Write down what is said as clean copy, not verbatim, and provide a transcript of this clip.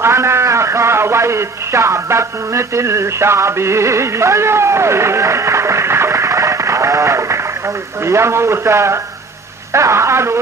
أنا خاويت شعبك مثل شعبي. يا موسى اعقلوا.